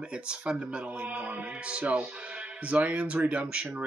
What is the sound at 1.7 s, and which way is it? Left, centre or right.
Speech, right.